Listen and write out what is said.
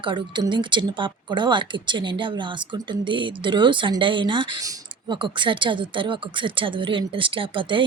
అడుగుతుంది. ఇంకా చిన్న పాప కూడా వర్క్ ఇచ్చానండి, అవి రాసుకుంటుంది. ఇద్దరు సండే అయినా ఒక్కొక్కసారి చదువుతారు, ఒక్కొక్కసారి చదవరు, ఇంట్రెస్ట్ లేకపోతే.